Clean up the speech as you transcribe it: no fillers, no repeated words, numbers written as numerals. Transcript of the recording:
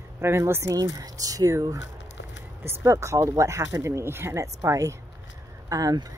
But I've been listening to this book called What Happened to Me, and it's by